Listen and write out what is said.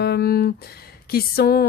qui sont